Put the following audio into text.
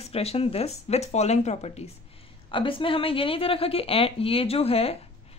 Expression this with following properties. अब इसमें हमें ये नहीं दे रखा कि ये जो है।